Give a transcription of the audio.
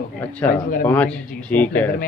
अच्छा, 5, ठीक है।